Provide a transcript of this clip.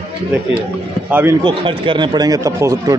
देखिए अब इनको खर्च करने पड़ेंगे तब फोटो।